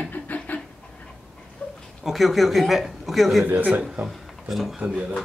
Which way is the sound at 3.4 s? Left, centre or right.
Right.